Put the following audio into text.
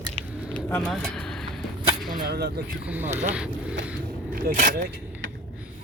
Hemen kenarlardaki kumları da dökerek.